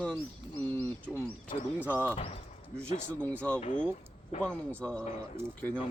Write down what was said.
좀 제 농사, 유실수 농사하고 호박 농사 요 개념.